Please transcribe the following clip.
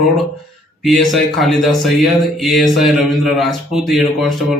Road, PSI Khalida Sayyad, ASI Ravindra Rajput, head constable.